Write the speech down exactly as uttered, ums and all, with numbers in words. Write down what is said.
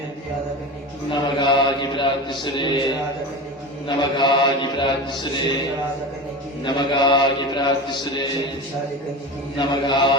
ನಮಗಾಗಿ ಪ್ರಾರ್ಥಿಸಿರಿ. ನಮಗಾಗಿ ಪ್ರಾರ್ಥಿಸಿರಿ. ನಮಗಾಗಿ ಪ್ರಾರ್ಥಿಸಿರಿ. ನಮಗಾಗಿ.